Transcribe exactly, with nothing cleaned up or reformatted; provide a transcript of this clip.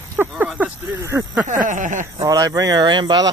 Alright, let's do this. Alright, bring her around, brother.